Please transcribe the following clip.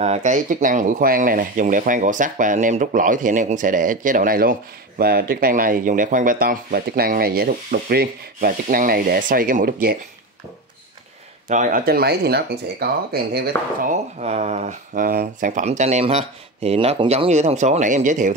Cái chức năng mũi khoan này nè dùng để khoan gỗ sắt và anh em rút lõi thì anh em cũng sẽ để chế độ này luôn. Và chức năng này dùng để khoan bê tông, và chức năng này để đục riêng, và chức năng này để xoay cái mũi đục dẹp. Rồi ở trên máy thì nó cũng sẽ có kèm theo cái thông số sản phẩm cho anh em ha. Thì nó cũng giống như cái thông số nãy em giới thiệu.